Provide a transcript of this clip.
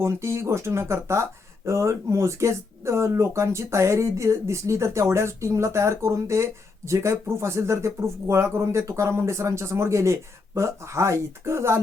कोणतीही गोष्ट न करता मोजकेच लोकांची तयारी दिसली तर तेवढ्याच टीमला तयार करून ते जे काही प्रूफ असेल तर ते प्रूफ गोळा करून ते तुकाराम मुंढे सरांच्या समोर गेले. हा इतकं झालं.